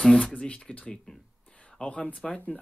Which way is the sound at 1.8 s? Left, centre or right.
Left.